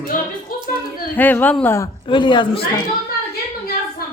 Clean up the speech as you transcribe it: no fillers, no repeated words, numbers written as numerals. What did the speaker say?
Yo biz kusmadık. He valla öyle yazmışlar. Hayır, onları kendim yazsam.